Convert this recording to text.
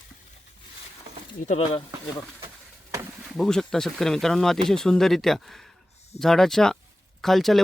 इथं बघा, हे बघ. बघू शकता शेतकरी मित्रांनो, अतिशय सुंदररित्या झाडाच्या खालच्या.